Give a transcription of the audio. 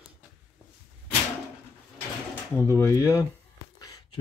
All the way here.